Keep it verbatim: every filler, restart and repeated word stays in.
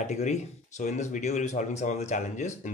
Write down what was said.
Category. So in this video, we'll be solving some of the challenges in